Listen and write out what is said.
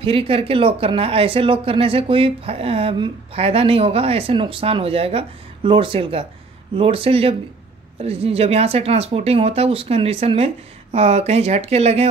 Free करके lock करना है। ऐसे लॉक करने से कोई फ़ायदा नहीं होगा, ऐसे नुकसान हो जाएगा लोड सेल का। लोड सेल जब यहाँ से ट्रांसपोर्टिंग होता है उस कंडीशन में कहीं झटके लगे।